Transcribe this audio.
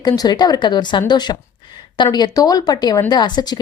சொல்லிட்டு அவருக்கு அது ஒரு சந்தோஷம். தன்னுடைய தோள் பட்டையை வந்து அசைச்சுக்கிட்டு.